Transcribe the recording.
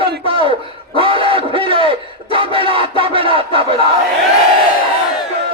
ঘরে ফিরে যাবে না, যাবে না, যাবে না।